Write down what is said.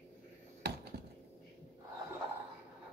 (no speech)